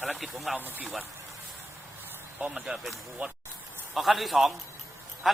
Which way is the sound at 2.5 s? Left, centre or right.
Centre.